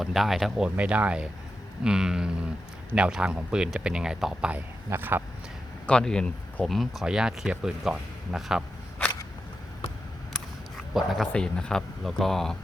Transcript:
ได้ถ้าโอนไม่ได้ แนวทางของปืนจะเป็นยังไงต่อไปนะครับ ก่อนอื่นผมขออนุญาตเคลียร์ปืนก่อนนะครับ ปลดแมกกาซีนนะครับ แล้วก็